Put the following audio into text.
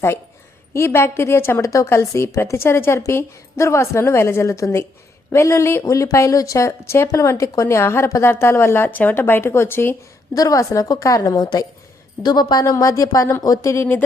ఈ బ్యాక్టీరియా చెమటతో కలిసి ప్రతిచర్య జరిపి దుర్వాసనను వెదజల్లుతుంది. వెల్లుల్లి, ఉల్లిపాయలు, చేపలు వంటి కొన్ని ఆహార పదార్థాల వల్ల చెమట బయటకు వచ్చి దుర్వాసనకు కారణమవుతాయి. ధూమపానం, మద్యపానం, ఒత్తిడి, నిద్ర.